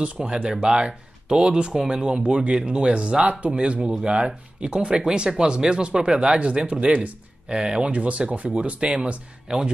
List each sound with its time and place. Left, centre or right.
0.0 s speech: right
7.8 s speech: right
9.5 s speech: centre